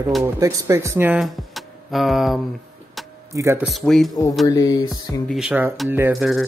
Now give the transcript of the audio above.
Pero tech specs niya, you got the suede overlays, hindi siya leather.